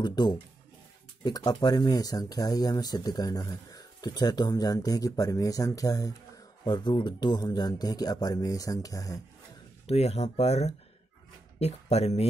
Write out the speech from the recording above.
√2 एक अपरिमेय संख्या है, ये हमें सिद्ध करना है। तो 6 तो हम जानते हैं कि परिमेय संख्या है और √2 हम जानते हैं कि अपरिमेय संख्या है। तो यहाँ पर एक परिमेय।